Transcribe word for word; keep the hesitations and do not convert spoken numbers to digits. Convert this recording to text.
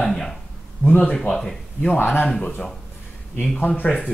아니야. 무너질 것 같아. 이용 안 하는 거죠. In contrast.